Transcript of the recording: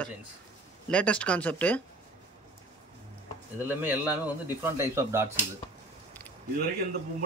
Latest concept. இதுலமே எல்லாமே வந்து different types of dots இது. இது வரைக்கும் எந்த பூ.